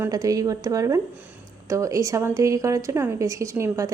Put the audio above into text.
তৈরি করতে পারবেন। তো এই সাবান তৈরি করার জন্য আমি বেশ কিছু নিম পাতা।